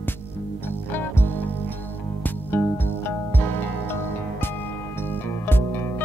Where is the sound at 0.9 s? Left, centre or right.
Left.